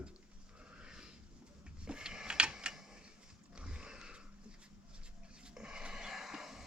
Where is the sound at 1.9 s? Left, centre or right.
Centre.